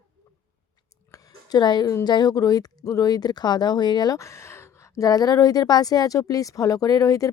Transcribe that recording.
যাই হোক, রোহিতের খাওয়া দাওয়া হয়ে গেল। যারা যারা রোহিতের পাশে আছো প্লিজ ফলো করে রোহিতের।